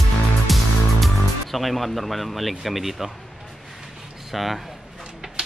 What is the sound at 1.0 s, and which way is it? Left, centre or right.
Speech, centre.